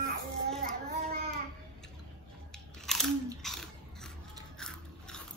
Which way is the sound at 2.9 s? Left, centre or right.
Centre.